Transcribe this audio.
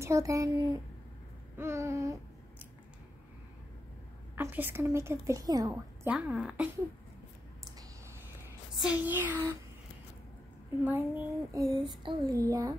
Till then, I'm just gonna make a video. Yeah. So yeah, my name is Aleeah.